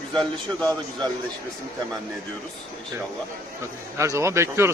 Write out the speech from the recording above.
Güzelleşiyor, daha da güzelleşmesini temenni ediyoruz inşallah. Her zaman bekliyoruz.